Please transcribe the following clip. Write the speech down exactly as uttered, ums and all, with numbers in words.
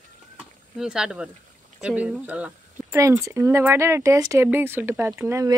நீ சாப்பிட்டு பாரு, எப்படி இருக்குன்னு சொல்லலாம். ஃப்ரெண்ட்ஸ், இந்த வடையோட டேஸ்ட் எப்படி சொல்லிட்டு பார்த்தீங்கன்னா.